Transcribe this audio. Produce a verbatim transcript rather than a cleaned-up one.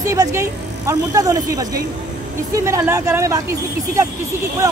से ही बच गई और मुर्तद होने से ही बच गई। इसी मेरा अल्लाह करम है, बाकी इसमें किसी का किसी की कोई।